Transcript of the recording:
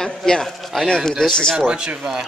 Yeah, I know who this is for. A bunch of